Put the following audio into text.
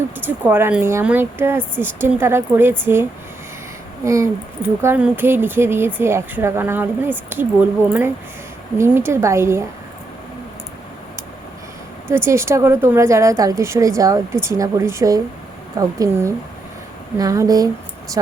কিছু করার নেই, এমন একটা সিস্টেম তারা করেছে, ঢোকার মুখেই লিখে দিয়েছে 100 টাকা না হলে, মানে কী বলবো, মানে লিমিটের বাইরে। তো চেষ্টা করো তোমরা যারা তারকেশ্বরে যাও একটু চেনা পরিচয় কাউকে নিয়ে, না হলে।